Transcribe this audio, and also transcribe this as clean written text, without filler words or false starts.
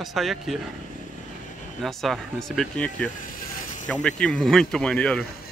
Sair aqui, nesse bequinho aqui, que é um bequinho muito maneiro.